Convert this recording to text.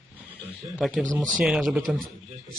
Takie wzmocnienia, żeby ten